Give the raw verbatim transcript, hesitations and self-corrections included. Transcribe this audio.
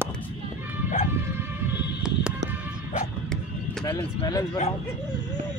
Balance balance बनाओ।